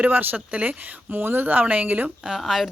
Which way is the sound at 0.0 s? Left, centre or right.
Right.